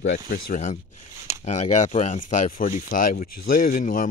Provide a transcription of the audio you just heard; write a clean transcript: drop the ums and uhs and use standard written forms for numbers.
Breakfast around, and I got up around 5:45, which is later than normal.